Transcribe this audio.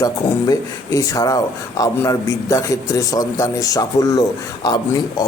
কমবে। এছাড়াও আপনার বিদ্যাক্ষেত্রে সন্তানের সাফল্য আপনি।